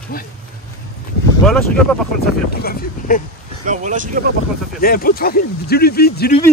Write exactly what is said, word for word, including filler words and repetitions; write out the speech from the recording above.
Voilà, je rigole pas par contre, ça fait. Non, voilà, je rigole pas par contre, ça fait. Il y a un pot de farine, dis-lui vite, dis-lui vite.